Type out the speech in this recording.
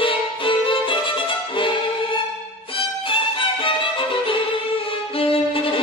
(no speech)